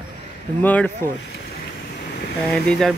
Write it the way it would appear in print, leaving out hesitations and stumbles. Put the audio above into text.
The Mud Fort, and these are